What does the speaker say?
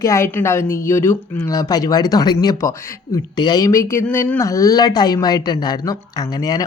ആയിട്ടുണ്ടായിരുന്നു ഈ ഒരു പരിപാടി തുടങ്ങിയപ്പോൾ. ഇട്ട് കഴിയുമ്പോഴേക്കും നല്ല ടൈമായിട്ടുണ്ടായിരുന്നു. അങ്ങനെ ഞാൻ